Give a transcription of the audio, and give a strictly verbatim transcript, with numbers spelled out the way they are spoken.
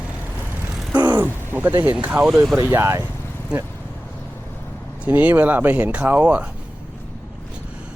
มันก็จะเห็นเขาโดยปริยายเนี่ย ทีนี้เวลาไปเห็นเขาอ่ะ